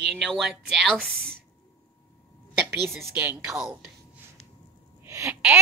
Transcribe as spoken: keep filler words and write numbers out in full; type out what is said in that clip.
You know what else? The pizza's getting cold.